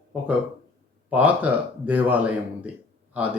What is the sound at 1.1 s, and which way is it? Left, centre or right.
Speech, centre.